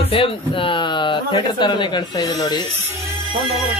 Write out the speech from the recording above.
Same theatre ತರನೇ ಕಾಣಿಸ್ತಾ ಇದೆ ನೋಡಿ.